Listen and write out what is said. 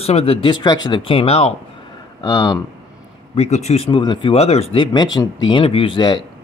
Some of the diss tracks that have came out, Rico Too Smooth and a few others, they've mentioned the interviews that